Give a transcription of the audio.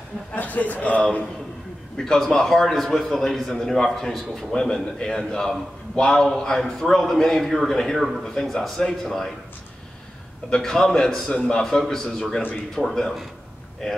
Because my heart is with the ladies in the New Opportunity School for Women, and while I'm thrilled that many of you are going to hear the things I say tonight, the comments and my focuses are going to be toward them.